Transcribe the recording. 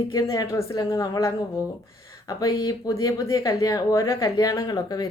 നിൽക്കുന്ന ആ ഡ്രസ്സിലങ്ങ് നമ്മളങ്ങ് പോകും. അപ്പോൾ ഈ പുതിയ പുതിയ ഓരോ കല്യാണങ്ങളൊക്കെ.